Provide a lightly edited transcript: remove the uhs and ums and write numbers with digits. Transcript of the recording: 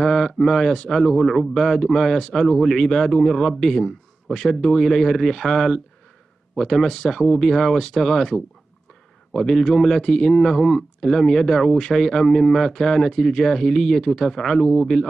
ما يسأله العباد من ربهم، وشدوا إليها الرحال وتمسحوا بها واستغاثوا. وبالجملة إنهم لم يدعوا شيئا مما كانت الجاهلية تفعله.